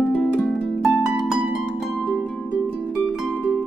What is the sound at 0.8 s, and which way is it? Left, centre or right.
Harp, centre.